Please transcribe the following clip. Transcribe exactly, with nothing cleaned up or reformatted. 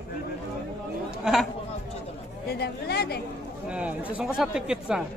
Dedam biladi. Ha, necha so'mga sotib ketsan?